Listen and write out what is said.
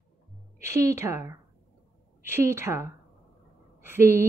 Cheetah, cheetah. C.